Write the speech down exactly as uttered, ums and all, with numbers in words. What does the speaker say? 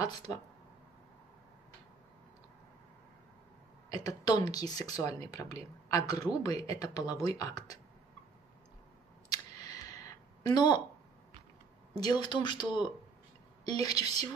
Это тонкие сексуальные проблемы, а грубые – это половой акт. Но дело в том, что легче всего